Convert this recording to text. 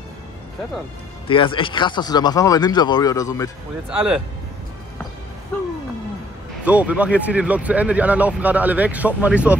Klettern. Digga, das ist echt krass, was du da machst. Mach mal bei Ninja Warrior oder so mit. Und jetzt alle. So, wir machen jetzt hier den Vlog zu Ende. Die anderen laufen gerade alle weg. Shoppen wir nicht so auf.